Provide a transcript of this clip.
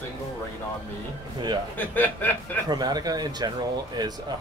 Single Rain on Me. Yeah. Chromatica in general is a